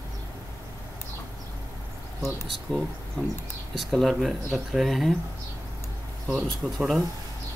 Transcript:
और इसको हम इस कलर में रख रहे हैं और उसको थोड़ा।